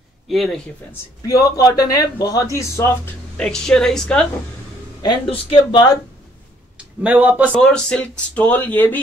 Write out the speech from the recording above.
ये देखिए friends, pure cotton है, बहुत ही सॉफ्ट टेक्सचर है इसका। एंड उसके बाद मैं वापस और सिल्क स्टोल, ये भी।